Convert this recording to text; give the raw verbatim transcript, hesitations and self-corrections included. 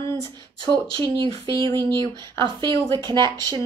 Touching you, feeling you. I feel the connection.